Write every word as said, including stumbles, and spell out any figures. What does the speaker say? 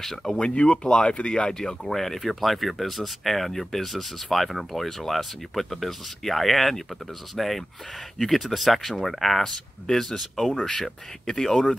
When you apply for the E I D L grant, if you're applying for your business and your business is five hundred employees or less, and you put the business E I N, you put the business name, you get to the section where it asks business ownership. If the owner of